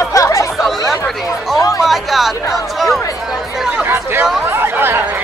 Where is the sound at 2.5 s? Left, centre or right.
Centre.